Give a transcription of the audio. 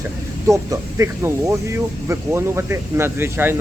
Тобто технологію виконувати надзвичайно.